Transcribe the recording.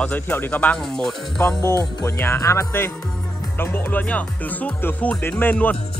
Giới thiệu đến các bác một combo của nhà Amate đồng bộ luôn nhá, từ sub từ full đến main luôn.